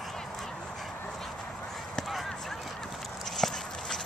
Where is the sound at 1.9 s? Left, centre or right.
Centre.